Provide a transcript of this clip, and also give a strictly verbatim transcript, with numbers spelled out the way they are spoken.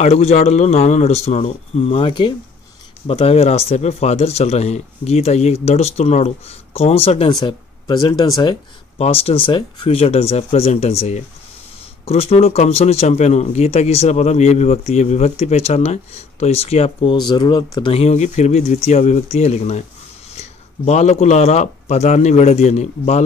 అడుగుజాడల్లో నాన్న నడుస్తున్నాడు. మాకే बताए हुए रास्ते पे फादर चल रहे हैं। గీత ये నడుస్తున్నాడు कौन सा टेंस है? प्रेजेंट टेंस है, पास्ट टेंस है, फ्यूचर टेंस है? प्रेजेंट टेंस है ये। కృష్ణుడు కంసుని చంపాను. గీత గీసిన పదం ఏ విభక్తి? ये विभक्ति पहचानना है तो इसकी आपको ज़रूरत नहीं होगी, फिर भी द्वितीय विभक्ति है लिखना है। బాలకులారా పదాన్ని విడదీయండి. బాల.